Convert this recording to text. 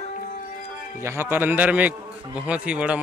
यहाँ पर अंदर में एक बहुत ही बड़ा।